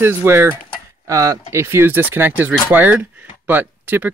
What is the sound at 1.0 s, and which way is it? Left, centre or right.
Speech, right.